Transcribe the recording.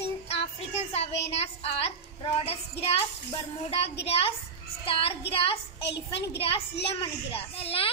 In African savannas are Rhodes grass, Bermuda grass, star grass, elephant grass, lemon grass. The land